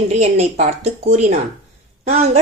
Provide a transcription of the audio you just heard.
என்று என்னை பார்த்து கூறினான். நாங்கள்